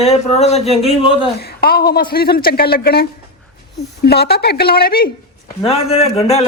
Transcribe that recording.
ایہہ پراہنا تاں چنگا ہی بہت ہے۔ آہو ماسٹر جی، تہانوں چنگا لگنا۔ لاتا پیگ لاؤنے وی۔ نہ تیرے گنڈا۔